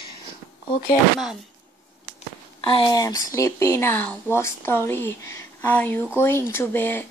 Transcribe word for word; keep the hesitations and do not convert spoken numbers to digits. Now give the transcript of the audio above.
Okay, Mom. I am sleepy now. What story are you going to bed?